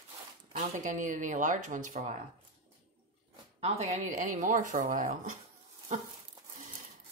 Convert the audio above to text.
I don't think I need any large ones for a while. I don't think I need any more for a while.